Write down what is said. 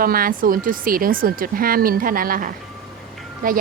ประมาณ 0.4 ถึง 0.5 มิลเท่านั้นแหละค่ะ ระยะ